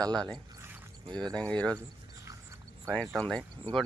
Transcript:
చల్లాలి. ఈ విధంగా ఈరోజు పని ఉంది. ఇంకోటి.